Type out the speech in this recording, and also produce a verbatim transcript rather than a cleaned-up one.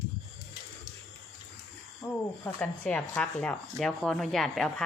โอ้พากันแซ่บผักแล้ว เดี๋ยวขออนุญาตไปเอาผัก